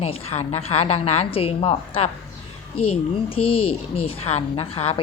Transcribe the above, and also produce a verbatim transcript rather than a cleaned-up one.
ในครรภ์นะคะ ดังนั้นจึงเหมาะกับ หญิงที่มีครรภ์นะคะ